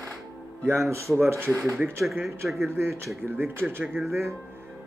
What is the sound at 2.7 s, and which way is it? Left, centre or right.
Speech, right.